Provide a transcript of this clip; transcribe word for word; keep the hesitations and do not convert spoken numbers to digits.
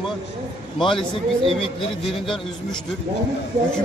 Maalesef biz emeklileri derinden üzmüştür.